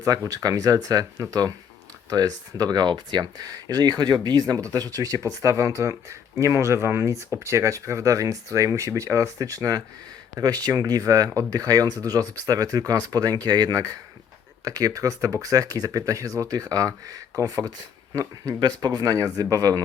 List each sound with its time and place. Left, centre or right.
0.0 s speech: right
19.1 s speech: right